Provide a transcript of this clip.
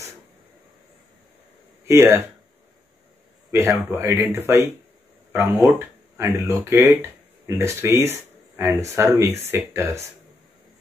Here we have to identify, promote and locate industries and service sectors.